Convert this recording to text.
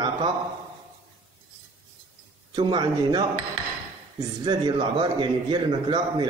ملعقة. ثم عندي هنا الزبدة ديال العبار يعني ديال الماكلة.